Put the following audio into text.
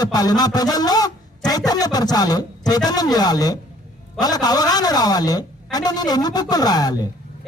చెప్పాలి, నా ప్రజల్లో చైతన్యపరచాలి, చైతన్యం చేయాలి, వాళ్ళకి అవగాహన రావాలి. అంటే నేను ఎన్ని బుక్కులు రాయాలి?